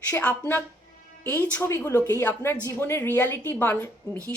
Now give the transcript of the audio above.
সে আপনার এই ছবিগুলোকেই আপনার জীবনের রিয়ালিটি।